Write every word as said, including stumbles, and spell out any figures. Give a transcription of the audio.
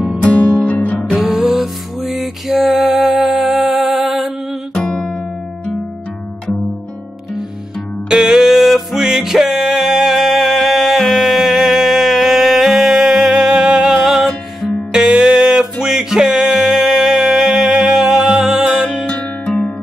If we can. If we can. If we can.